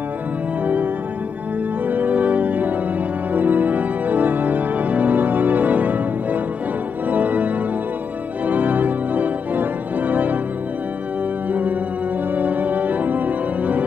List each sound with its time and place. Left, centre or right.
1.9 s music: right
3.3 s organ: right
12.4 s organ: right